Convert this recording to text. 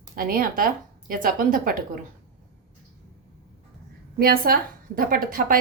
आणि आता याचा आपण धपाटं करू. मी असा धपाटा थापायला.